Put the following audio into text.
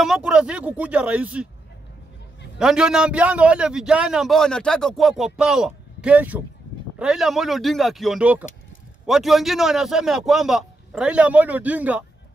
Demokrasi hii kukuja rahisi, na ndio naambianga wale vijana ambao wanataka kuwa kwa power kesho, Raila Amolo Odinga akiondoka, watu wengine wanasema ya kwamba Raila Amolo Odinga.